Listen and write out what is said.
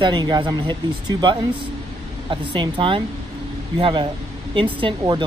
Setting, guys, I'm gonna hit these two buttons at the same time. You have a instant or